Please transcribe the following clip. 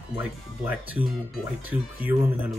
White, black 2, white 2 Kyurem, and then a